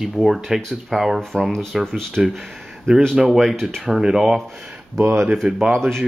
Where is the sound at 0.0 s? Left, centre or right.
Centre.